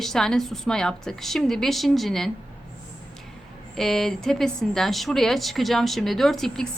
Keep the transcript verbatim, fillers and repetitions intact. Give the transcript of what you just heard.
Beş tane susma yaptık. Şimdi beşincinin e, tepesinden şuraya çıkacağım şimdi. dört iplik.